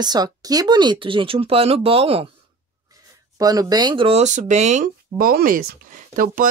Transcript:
Só que bonito, gente, um pano bom, ó. Pano bem grosso, bem bom mesmo. Então,